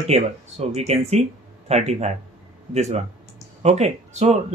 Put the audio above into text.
Table. So we can see 35, this one. Okay, so.